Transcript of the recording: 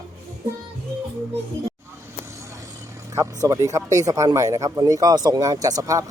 ครับ สวัสดีครับตี้สะพานใหม่นะครับ วันนี้ก็ส่งงานจัดสภาพ